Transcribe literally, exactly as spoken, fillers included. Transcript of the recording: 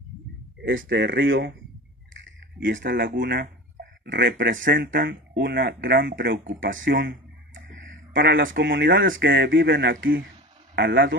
Este río y esta laguna representan una gran preocupación para las comunidades que viven aquí al lado.